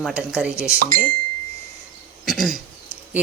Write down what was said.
Mutton curry చేసింది.